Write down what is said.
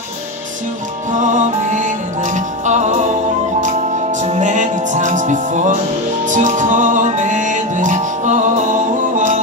Too committed, oh, too many times before. Too committed, oh.